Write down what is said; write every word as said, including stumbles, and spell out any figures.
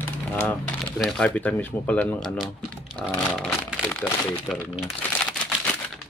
Ah, ito na yung kabitan mismo pala ng ano, ah, filter paper niya.